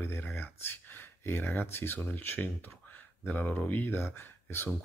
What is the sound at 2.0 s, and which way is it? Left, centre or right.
Speech, left.